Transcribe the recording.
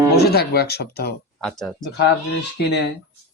বসে থাকবো এক সপ্তাহ। আচ্ছা। কিন্তু খারাপ জিনিস কিনে।